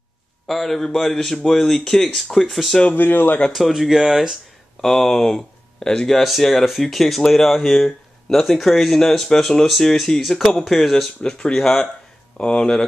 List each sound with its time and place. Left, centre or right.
0.5 s speech: centre
2.9 s speech: left
3.5 s speech: centre
4.8 s speech: centre
6.1 s speech: centre
11.2 s speech: left